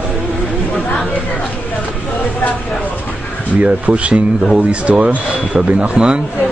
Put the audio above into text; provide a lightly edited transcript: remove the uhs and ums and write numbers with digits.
We are approaching the holy store of Rabbi Nachman.